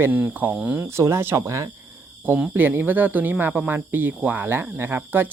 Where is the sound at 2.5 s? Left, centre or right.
Right.